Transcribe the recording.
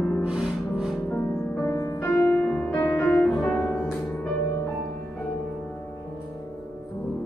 (no speech)